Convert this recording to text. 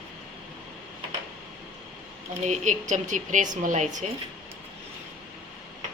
અને 1 ચમચી ફ્રેશ મલાઈ છે.